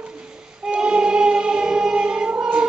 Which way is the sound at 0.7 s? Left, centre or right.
Centre.